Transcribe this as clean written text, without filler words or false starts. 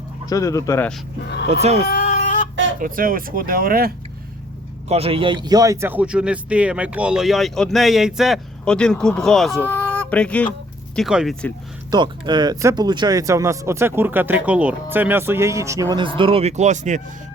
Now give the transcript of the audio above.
Що ти тут ореш? Оце ось ходить оре. Каже, я яйця хочу нести, Миколо, одне яйце, один куб газу. Прикинь, тікай відсіль. Так, це виходить у нас оце курка триколор. Це м'ясо яєчні, вони здорові, класні.